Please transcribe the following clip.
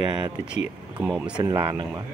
តិចគម្របម៉ាស៊ីនឡានហ្នឹងបាទ។